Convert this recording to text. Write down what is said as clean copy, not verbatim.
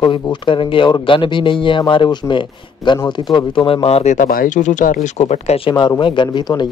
को भी बूस्ट करेंगे। और गन भी नहीं है हमारे उसमें, गन होती तो अभी तो मैं मार देता भाई चूचू चार्लिस को, बट कैसे मारूं मैं, गन भी तो नहीं।